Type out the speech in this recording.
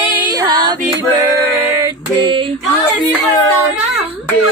Happy birthday! Happy birthday!